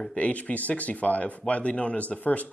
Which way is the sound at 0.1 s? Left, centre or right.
Left.